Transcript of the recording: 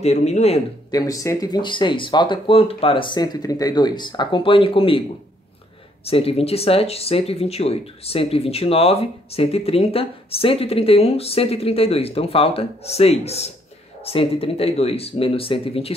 Ter o minuendo. Temos 126. Falta quanto para 132? Acompanhe comigo. 127, 128, 129, 130, 131, 132. Então, falta 6. 132 menos 126.